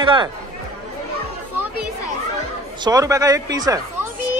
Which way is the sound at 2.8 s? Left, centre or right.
Centre.